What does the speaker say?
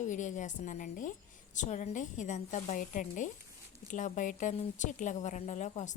Video చేస్తున్నానండి. చూడండి, ఇదంతా బయట అండి. ఇట్లా బయట నుంచి ఇట్లా వరండాలోకి వస్తాం.